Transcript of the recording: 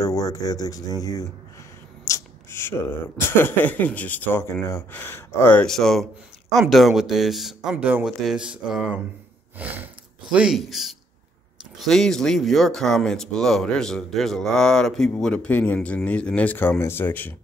Work ethics than you. Shut up. Just talking now. All right, so I'm done with this. I'm done with this. Please, please leave your comments below. There's a lot of people with opinions in this comment section.